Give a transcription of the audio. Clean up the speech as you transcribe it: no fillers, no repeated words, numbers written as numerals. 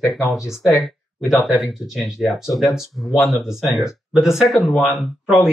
technology stack without having to change the app. So that's one of the things. Yeah. But the second one, probably